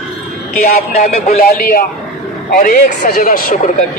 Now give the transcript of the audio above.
कि आपने हमें बुला लिया और एक सजदा शुक्र का।